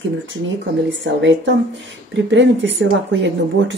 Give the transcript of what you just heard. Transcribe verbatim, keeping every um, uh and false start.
Ručnikom ili salvetom. Pripremite si ovako jednu bočicu.